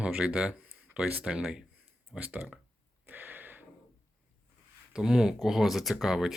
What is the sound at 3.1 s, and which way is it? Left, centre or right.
Gasp, right.